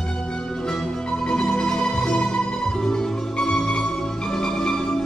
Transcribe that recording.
(no speech)